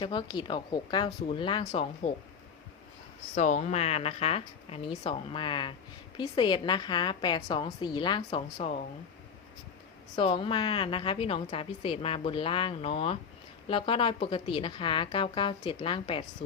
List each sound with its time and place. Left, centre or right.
0.0 s a woman's voice: centre
3.3 s a woman's voice: left
10.2 s a woman's voice: left